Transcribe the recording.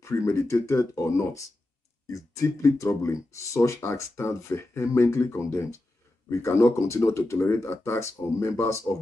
Premeditated or not, is deeply troubling. Such acts stand vehemently condemned. We cannot continue to tolerate attacks on members of